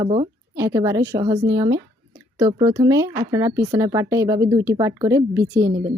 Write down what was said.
একেবারে সহজ নিয়মে। তো প্রথমে আপনারা পিছনের পাটটা এভাবে দুইটি পাট করে বিছিয়ে নেবেন।